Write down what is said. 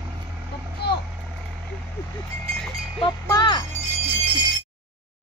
Papa. Papa.